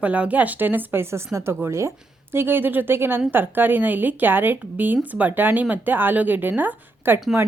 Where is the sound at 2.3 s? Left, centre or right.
Right.